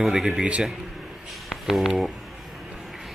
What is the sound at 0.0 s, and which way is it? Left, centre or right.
Speech, centre.